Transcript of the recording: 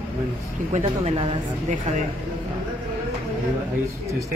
Menos. 50 toneladas de jade. Ahí, si usted